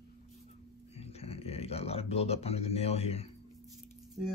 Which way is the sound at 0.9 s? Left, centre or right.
Centre.